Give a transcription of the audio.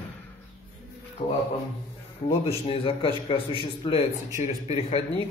Клапан лодочный, закачка осуществляется через переходник.